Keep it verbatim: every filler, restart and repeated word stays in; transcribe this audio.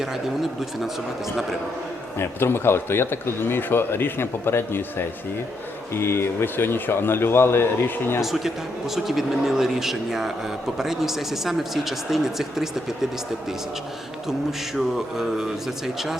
Раді, вони будуть фінансуватись напряму. Е, Петро Михайлович, то я так розумію, що рішення попередньої сесії, і ви сьогодні що, анулювали рішення? По суті, так. По суті, відмінили рішення е, попередньої сесії саме в цій частині цих триста п'ятдесят тисяч, тому що е, за цей час